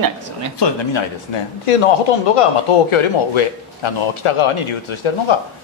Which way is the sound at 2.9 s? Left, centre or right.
Left.